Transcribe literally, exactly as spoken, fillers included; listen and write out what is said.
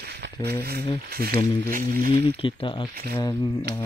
Oke, hujung minggu ini kita akan uh,